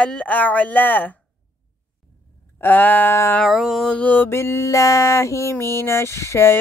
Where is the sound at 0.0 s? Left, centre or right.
Centre.